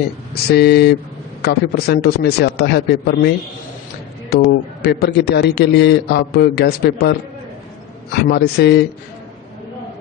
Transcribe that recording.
से काफ़ी परसेंट उसमें से आता है पेपर में। तो पेपर की तैयारी के लिए आप गैस पेपर हमारे से।